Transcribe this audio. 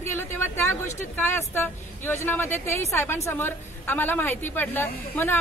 गेलो तेव्हा त्या गोष्टीत काय असतं योजनामध्ये तेही साहेबांसमोर आम्हाला माहिती पडलं. म्हणून.